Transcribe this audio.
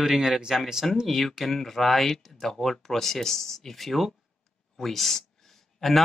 During your examination, you can write the whole process if you wish. And now